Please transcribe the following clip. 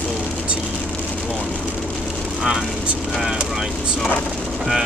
41. And right, so.